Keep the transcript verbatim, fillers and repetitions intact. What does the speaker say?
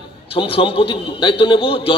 সম্পত্তির দায়িত্ব নেব।